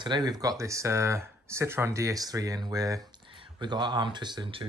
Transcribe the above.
Today we've got this Citroen DS3 in where we've got our arm twisted into.